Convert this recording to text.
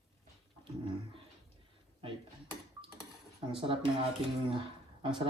Ay, ang sarap.